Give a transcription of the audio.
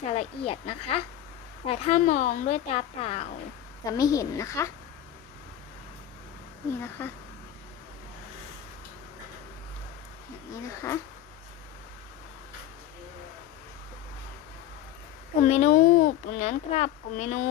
จะละเอียดนะคะ แต่ถ้ามองด้วยตาเปล่าจะไม่เห็นนะคะ นี่นะคะ อย่างนี้นะคะ ปุ่มเมนู ปุ่มย้อนกลับ ปุ่มเมนู